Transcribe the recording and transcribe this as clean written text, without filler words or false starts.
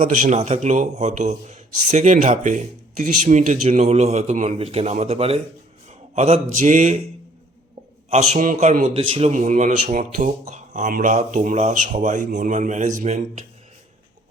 একাদশে না থাকলেও হয়তো সেকেন্ড হাফে 30 মিনিটের জন্য হলেও হয়তো মনবীরকে নামাতে পারে। অর্থাৎ যে আশঙ্কার মধ্যে ছিল মোহনবাগানের সমর্থক, আমরা, তোমরা সবাই, মোহনবাগান ম্যানেজমেন্ট।